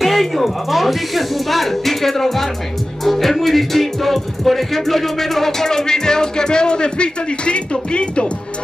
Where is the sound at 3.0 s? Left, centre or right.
Centre; by 8.3 s left.